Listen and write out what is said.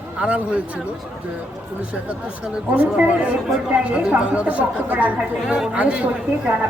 আড়াল হয়েছিল যে 1971 সালের 2রা মার্চ স্বাধীন বাংলাদেশের পতাকা উত্তোলনের আগেই।